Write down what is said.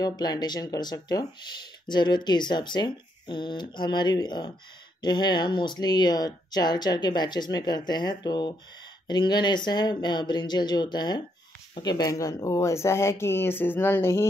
हो, प्लांटेशन कर सकते हो ज़रूरत के हिसाब से। हमारी जो है हम मोस्टली 4-4 के बैचेस में करते हैं। तो रिंगन ऐसा है, ब्रिंजल जो होता है, ओके, बैंगन, वो ऐसा है कि सीजनल नहीं।